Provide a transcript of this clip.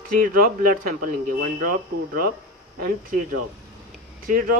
3 drop blood sample लेंगे, 1 drop, 2 drop and 3 drop। 3 drop।